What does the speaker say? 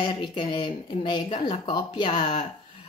Harry e Meghan, la coppia.